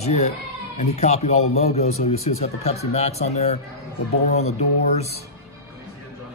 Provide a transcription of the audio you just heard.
And he copied all the logos, so you'll see it's got the Pepsi Max on there, the bowler on the doors.